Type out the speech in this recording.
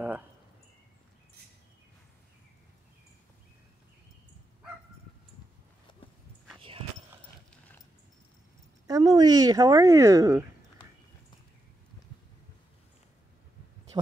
Emily, how are you?